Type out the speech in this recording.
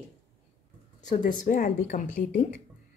So this way I'll be completing.